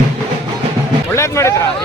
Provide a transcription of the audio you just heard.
ಒಳ್ಳೇದ್ ಮಾಡಿದ್ರ.